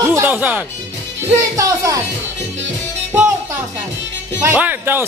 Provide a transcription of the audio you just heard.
2,000. 3,000. 4,000. 5,000.